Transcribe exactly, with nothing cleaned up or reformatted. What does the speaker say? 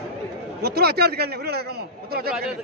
ஒருத்தர் அச்சாரத்துக்கு உரிமை கேட்கணுமா? ஒருத்தர் அச்சாரத்துக்கு.